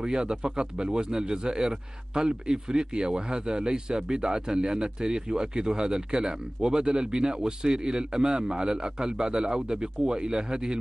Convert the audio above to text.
الرياضة فقط، بل وزن الجزائر قلب إفريقيا، وهذا ليس بدعة لأن التاريخ يؤكد هذا الكلام. وبدل البناء والسير إلى الأمام على الأقل بعد العودة بقوة إلى هذه.